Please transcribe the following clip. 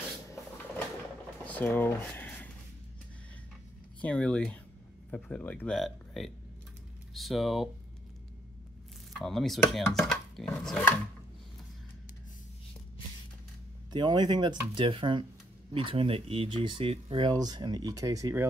So, can't really, if I put it like that, right? So, let me switch hands. Give me 1 second. The only thing that's different between the EG seat rails and the EK seat rails